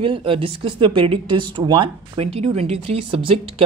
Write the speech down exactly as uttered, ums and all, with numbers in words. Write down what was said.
Will uh, discuss the periodic test one, twenty to twenty-three subject.